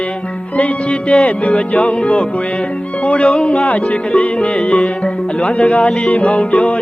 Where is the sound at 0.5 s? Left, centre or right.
Left.